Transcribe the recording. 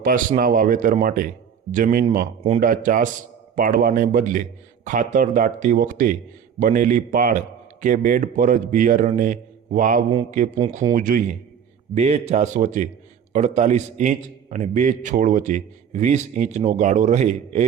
કપાસના વાવેતર માટે જમીનમાં ઊંડા ચાસ પાડવાને બદલે ખાતર દાટતી વખતે બનેલી પાળ કે બેડ પર જ બિયારણને વાવવું કે પૂંખવું જોઈએ. બે ચાસ વચ્ચે 48 ઇંચ અને બે છોડ વચ્ચે 20 ઇંચનો ગાળો રહે એ.